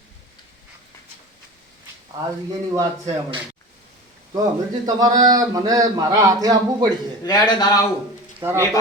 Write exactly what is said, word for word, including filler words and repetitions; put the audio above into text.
આ જગ્યાની વાત છે હમણાં તો અમીરજી, તમારે મને મારા હાથે આપવું પડશે. લેડે તારા આવું. તારા.